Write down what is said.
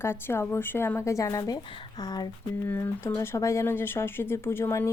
কাছে অবশ্যই আমাকে জানাবে। আর তোমরা সবাই জানো যে সরস্বতী পুজো মানে।